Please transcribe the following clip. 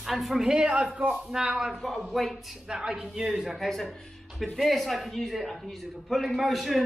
And from here I've got a weight that I can use, okay? So with this I can use it for pulling motion.